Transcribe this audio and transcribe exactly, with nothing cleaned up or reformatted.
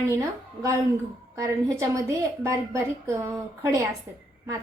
पाणीनं गाळून घेऊ, कारण ह्याच्यामध्ये बारीक बारीक खडे असतात.